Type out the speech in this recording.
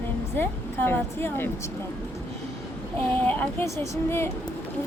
Kahvaltıyı 10.30'da ettik. Arkadaşlar şimdi.